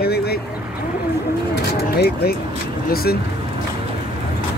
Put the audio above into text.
Wait, wait, wait. Wait, wait. Listen.